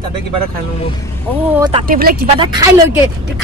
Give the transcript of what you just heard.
তাতে কিবা এটা খাই লওঁ। অ, তাতে বোলে কিবা এটা খাই লয়গে।